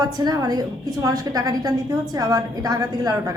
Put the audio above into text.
পাচ্ছে না, মানে কিছু মানুষকে টাকা রিটার্ন দিতে হচ্ছে, আবার এটা আগাতে গেলে আরও টাকা।